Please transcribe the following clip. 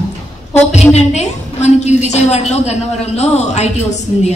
Hope ఏంటంటే మనకి విజయవాడలో గన్నవరంలో IT వస్తుంది.